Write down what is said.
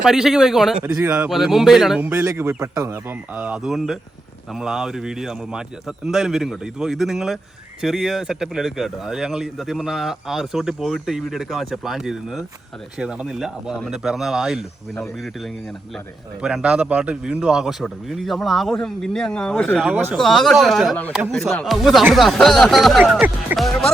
പരീക്ഷയ്ക്ക് പോയിക്കോണ്. പരീക്ഷ. അതെ, മുംബൈയിലാണ്. മുംബൈയിലേക്ക് പോയി പെട്ടെന്ന്. അപ്പം അതുകൊണ്ട് നമ്മൾ ആ ഒരു വീഡിയോ നമ്മൾ മാറ്റി. എന്തായാലും വരും കേട്ടോ. ഇത് നിങ്ങൾ ചെറിയ സെറ്റപ്പിൽ എടുക്കുക കേട്ടോ. അത് ഞങ്ങൾ ഈ സത്യം പറഞ്ഞാൽ ആ റിസോർട്ടിൽ പോയിട്ട് ഈ വീഡിയോ എടുക്കാൻ വെച്ചാൽ പ്ലാൻ ചെയ്തിരുന്നത്. പക്ഷേ അത് നടന്നില്ല. അപ്പോൾ നമ്മുടെ പിറന്നാളായില്ലോ, പിന്നെ നമ്മൾ വീഡിയോ ഇട്ടില്ലെങ്കിൽ ഇങ്ങനെ അല്ലേ? അപ്പോൾ രണ്ടാമത്തെ പാട്ട് വീണ്ടും ആഘോഷം കേട്ടോ. വീണ്ടും നമ്മൾ ആഘോഷം, പിന്നെ അങ്ങ് ആഘോഷം, ആഘോഷം. ആഘോഷം.